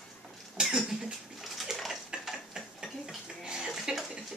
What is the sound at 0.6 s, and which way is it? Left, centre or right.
Cough, centre.